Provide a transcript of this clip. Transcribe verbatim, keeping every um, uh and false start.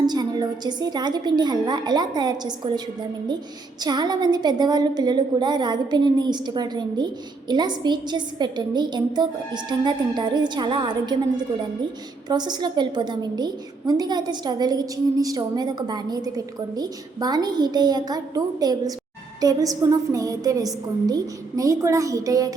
ఛానల్లో వచ్చేసి రాగిపిండి హల్వా ఎలా తయారు చేసుకోవాలో చూద్దామండి. చాలామంది పెద్దవాళ్ళు, పిల్లలు కూడా రాగిపిండిని ఇష్టపడరండి. ఇలా స్వీట్ చేసి పెట్టండి, ఎంతో ఇష్టంగా తింటారు. ఇది చాలా ఆరోగ్యమైనది కూడా అండి. ప్రాసెస్లోకి వెళ్ళిపోదామండి. ముందుగా అయితే స్టవ్ వెలిగించి స్టవ్ మీద ఒక బాణీ అయితే పెట్టుకోండి. బాణీ హీట్ అయ్యాక two table table spoon of నెయ్యి అయితే వేసుకోండి. నెయ్యి కూడా హీట్ అయ్యాక.